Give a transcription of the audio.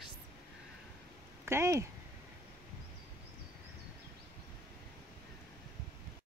Okay.